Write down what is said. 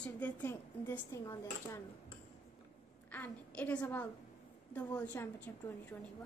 This thing on their channel, and it is about the World Championship 2021.